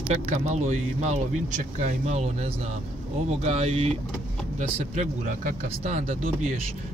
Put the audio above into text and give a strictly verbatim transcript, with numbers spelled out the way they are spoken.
Špeka malo i malo vinčeka i malo, ne znam, ovoga i da se pregura kakav stan, da dobiješ.